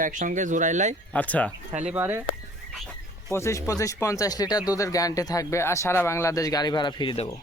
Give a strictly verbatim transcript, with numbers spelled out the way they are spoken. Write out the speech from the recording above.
একসঙ্গে জোড়াইলাই আচ্ছা। খালি পারে পঁচিশ পঁচিশ পঞ্চাশ লিটার দুধের গ্যারান্টি থাকবে, আর সারা বাংলাদেশ গাড়ি ভাড়া ফ্রি দেবো।